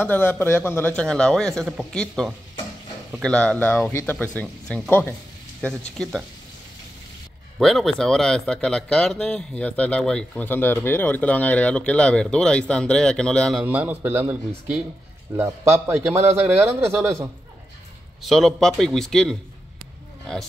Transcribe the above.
¿Verdad? Pero ya cuando le echan a la olla se hace poquito, porque la hojita pues se encoge, se hace chiquita. Bueno, pues ahora está acá la carne, ya está el agua comenzando a hervir. Ahorita le van a agregar lo que es la verdura. Ahí está Andrea, que no le dan las manos, pelando el güisquil, la papa. ¿Y qué más le vas a agregar, Andrea? Solo eso. Solo papa y güisquil. Así.